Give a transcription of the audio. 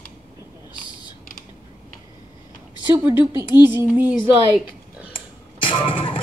Super duper easy means like.